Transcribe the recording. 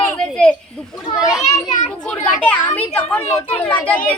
বেশে। দুপুর পুকুর ঘাটে আমি তখন নতুন রাজার।